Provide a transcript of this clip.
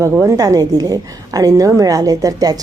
भगवंताने दिले आणि न मिळाले तर त्याची.